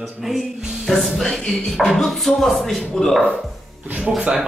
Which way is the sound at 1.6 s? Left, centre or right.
Centre.